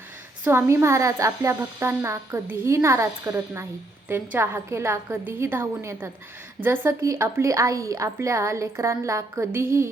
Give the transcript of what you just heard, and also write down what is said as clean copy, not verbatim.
स्वामी महाराज आपल्या भक्तांना कधीही नाराज करत नाहीत. त्यांच्या हाकेला कधीही धावून येतात. जसं की आपली आई आपल्या लेकरांना कधीही.